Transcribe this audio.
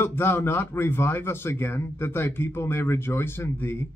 Wilt thou not revive us again, that thy people may rejoice in thee?